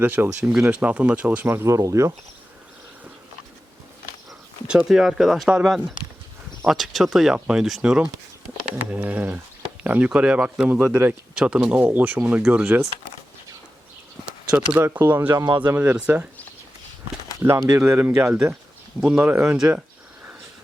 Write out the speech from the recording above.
Çalışayım. Güneşin altında çalışmak zor oluyor. Çatıyı arkadaşlar ben açık çatı yapmayı düşünüyorum. Yani yukarıya baktığımızda direkt çatının o oluşumunu göreceğiz. Çatıda kullanacağım malzemeler ise lambirlerim geldi. Bunları önce